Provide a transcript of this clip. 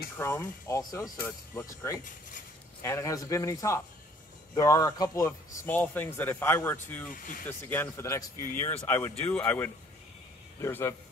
Chromed also, so it looks great. And it has a bimini top. There are a couple of small things that if I were to keep this again for the next few years, I would do. There's a